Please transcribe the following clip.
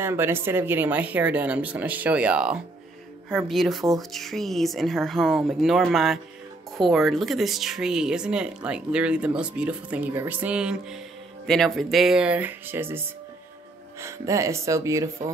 But instead of getting my hair done, I'm just gonna show y'all her beautiful trees in her home. Ignore my cord. Look at this tree. Isn't it like literally the most beautiful thing you've ever seen? Then over there, she has this. That is so beautiful.